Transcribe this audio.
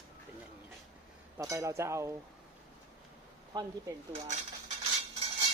เป็นอย่างนี้ ต่อไปเราจะเอา ท่อนที่เป็นตัว